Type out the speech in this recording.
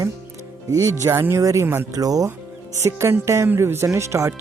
ఈ జనవరి మంత్లో second time revision start.